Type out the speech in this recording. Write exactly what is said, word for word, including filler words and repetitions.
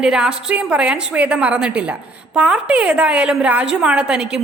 രാഷ്ട്രീയം പറയാൻ ശ്വേത മറന്നിട്ടില്ല. പാർട്ടി ഏതായാലും രാജ്യമാണ് തനിക്ക്.